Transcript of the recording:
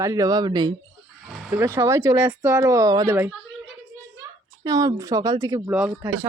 বাড়ির অভাব নেই, তোমরা সবাই চলে আসতে পারো আমাদের বাড়ি। আমার সকাল থেকে ব্লগ থাকে।